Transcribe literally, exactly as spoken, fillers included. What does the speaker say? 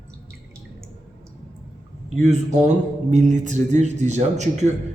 yüz on mililitredir diyeceğim. Çünkü